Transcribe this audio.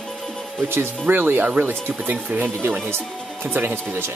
Which is really a really stupid thing for him to do considering his position.